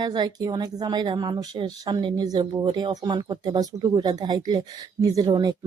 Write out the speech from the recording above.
যায় কি অনেক জামাইরা মানুষের সামনে নিজের বউরে অপমান করতে বা ছোট করে দেখাইলে নিজের অনেক।